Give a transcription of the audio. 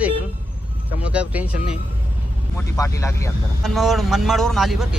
इकडून, त्यामुळे काय टेन्शन नाही. मोठी पार्टी लागली आपल्याला. मनमाडवरून आली बरं का.